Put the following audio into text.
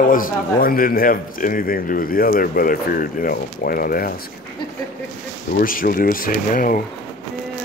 One didn't have anything to do with the other, but I figured, you know, why not ask? The worst you'll do is say no. Yeah.